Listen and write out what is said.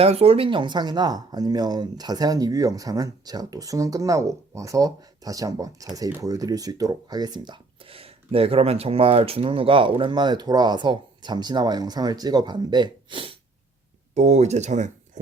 Solving 영상이나 아니면 자세한 리뷰 영상은 제가 또 수능 끝나고 와서 다시 한번 자세히 보여드릴 수 있도록 하겠습니다. 네, 그러면 정말 준은우가 오랜만에 돌아와서 잠시나마 영상을 찍어봤는데 또 이제 저는